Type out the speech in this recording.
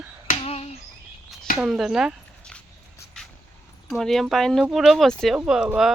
সুন্দর না? মরিয়ম পায়ের নুপুরও বসছে, ও বাবা।